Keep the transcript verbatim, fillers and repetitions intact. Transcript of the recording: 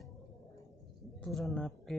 पूरा नाप के।